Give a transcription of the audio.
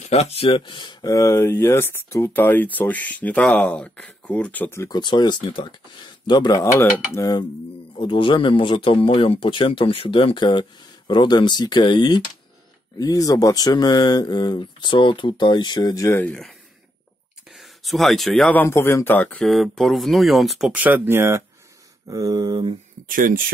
razie jest tutaj coś nie tak. Kurczę, tylko co jest nie tak? Dobra, ale odłożymy może tą moją pociętą siódemkę rodem z Ikei i zobaczymy, co tutaj się dzieje. Słuchajcie, ja wam powiem tak, porównując poprzednie cięcie.